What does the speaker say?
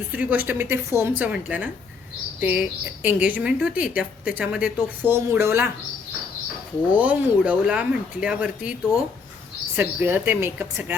दुसरी गोष्ट, मी ते फोमचं म्हटलं ना, ते एंगेजमेंट होती, त्याच्यामध्ये तो फोम उडवला. फोम उडवला म्हटल्यावरती तो सगळं ते मेकअप सगळा.